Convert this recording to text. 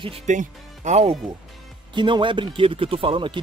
A gente tem algo que não é brinquedo, que eu tô falando aqui.